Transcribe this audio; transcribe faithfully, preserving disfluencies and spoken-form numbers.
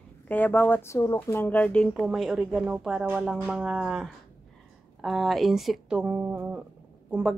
Kaya bawat sulok ng garden ko may oregano para walang mga uh, insektong, kumbaga.